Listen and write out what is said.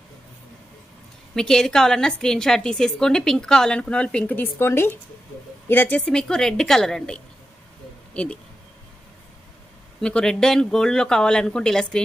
మీకు ఏది కావాలన్నా స్క్రీన్ షాట్ తీసేసుకోండి. పింక్ కావాలనుకున్న వాళ్ళు పింక్ తీసుకోండి. ఇది వచ్చేసి మీకు రెడ్ కలర్ అండి. ఇది మీకు రెడ్ అండ్ గోల్డ్లో కావాలనుకుంటే ఇలా స్క్రీన్.